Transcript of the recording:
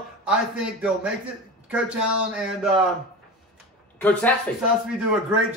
I think they'll make it. Coach Allen and Coach Sassy do a great